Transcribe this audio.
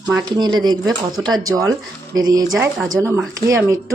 মাখিয়ে নিলে দেখবে কতটা জল বেরিয়ে যায়, তার জন্য মাখিয়ে আমি একটু।